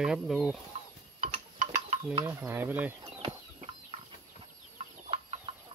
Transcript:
ครับดู เนื้อหายไปเลย